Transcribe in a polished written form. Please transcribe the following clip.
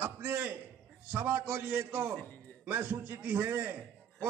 अपने सभा को लिए तो मैं सूचित ही है।